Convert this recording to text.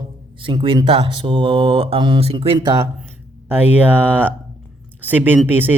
50. So ang 50 ay 7 pieces.